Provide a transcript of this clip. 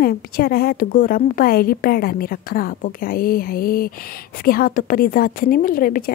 है बेचारा, है तो गोरा, मोबाइल ही पैड़ा मेरा ख़राब हो गया। ये है इसके हाथों पर से नहीं मिल रहे बेचारे।